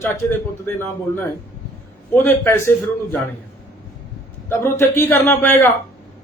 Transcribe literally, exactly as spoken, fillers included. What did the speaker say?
چاچے دے پت دے ناں بولنا ہے، اوہدے پیسے فیر اوہنوں جانے آ۔ تاں فیر اوتھے کی کرنا پئے گا؟